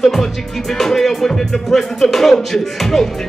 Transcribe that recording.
So much you keep it playing within the presence of coaches. Coasting.